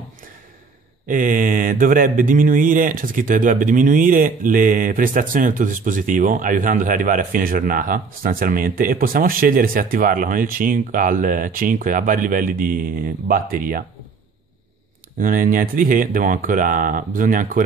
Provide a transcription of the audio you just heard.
E dovrebbe diminuire, c'è scritto che dovrebbe diminuire le prestazioni del tuo dispositivo, aiutandoti ad arrivare a fine giornata sostanzialmente, e possiamo scegliere se attivarla con il 5, al 5 a vari livelli di batteria. Non è niente di che, bisogna ancora.